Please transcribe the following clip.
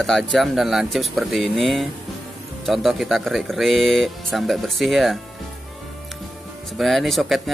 Tajam dan lancip seperti ini. Contoh kita kerik-kerik sampai bersih ya. Sebenarnya ini soketnya.